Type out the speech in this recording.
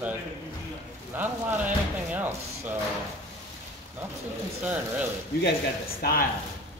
But not a lot of anything else, so not too concerned really. You guys got the style.